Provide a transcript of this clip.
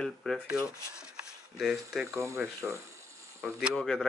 El precio de este conversor. Os digo que trae